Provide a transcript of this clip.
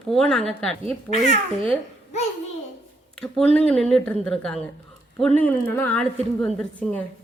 போனாங்க கடைக்கு. போயிட்டு பொண்ணுங்க நின்றுட்டு இருந்திருக்காங்க. பொண்ணுங்க நின்னோன்னா ஆள் திரும்பி வந்துருச்சுங்க.